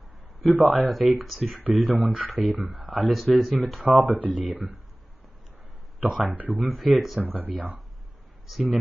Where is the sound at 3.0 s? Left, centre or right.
Centre.